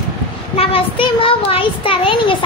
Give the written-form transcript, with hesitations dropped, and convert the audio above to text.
நான் ஃபஸ்ட் டைமாக வாய்ஸ் தரேன், நீங்கள்.